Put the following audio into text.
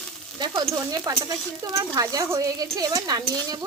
দেখো ধনে পাতাটা কিন্তু আমার ভাজা হয়ে গেছে, এবার নামিয়ে নেব।